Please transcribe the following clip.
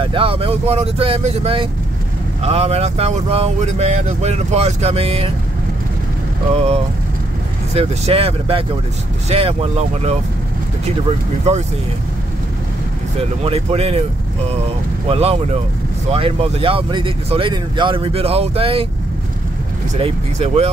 Dog, man, what's going on with the transmission, man? Ah, man, I found what's wrong with it, man. Just waiting the parts come in. He said the shaft in the back of it, the shaft wasn't long enough to keep the reverse in. He said the one they put in it wasn't long enough. So I hit him up and said, y'all, so they didn't, y'all didn't rebuild the whole thing? He said, well,